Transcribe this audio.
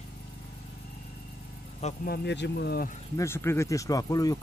Acum mergi să pregătești tu acolo, eu.